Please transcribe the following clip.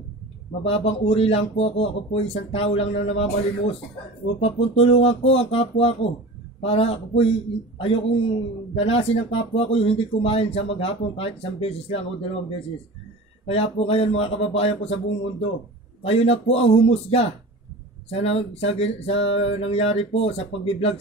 Mababang uri lang po ako. Ako po isang tao lang na namamalimos. Upang po tulungan ko ang kapwa ko. Para ako po ayokong danasin ang kapwa ko yung hindi kumain sa maghapon kahit isang beses lang o dalawang beses. Kaya po ngayon mga kababayan ko sa buong mundo, kayo na po ang humusga sa nangyari po sa pagbiblog.